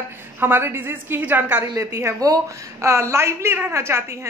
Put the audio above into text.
हमारे डिजीज़ की ही जानकारी लेती हैं, वो लाइवली रहना चाहती हैं।